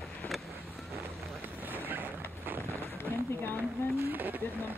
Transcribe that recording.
Kenzie Gonsman, bib number